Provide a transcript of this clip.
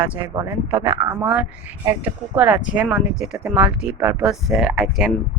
যায় বলেন। তবে আমার একটা কুকার আছে, মানে যেটাতে মাল্টিপারপাসের আইটেম।